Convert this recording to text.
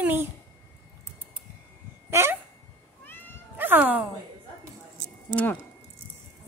Me. Eh? Oh.